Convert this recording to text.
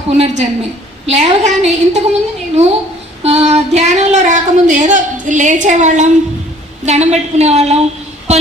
పునర్జన్మే. లేవగానే ఇంతకుముందు నేను ధ్యానంలో రాకముందు ఏదో లేచేవాళ్ళం, దండం పెట్టుకునేవాళ్ళం.